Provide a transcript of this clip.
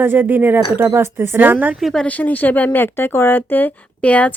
যে দিনের এতটা বাজতেছে। রান্নার প্রিপারেশন হিসেবে আমি একটা কড়াইতে পেঁয়াজ,